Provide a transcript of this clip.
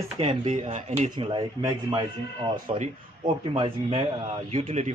This can be anything like maximizing, or sorry, optimizing utility.